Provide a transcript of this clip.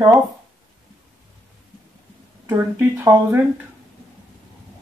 Of 20,000.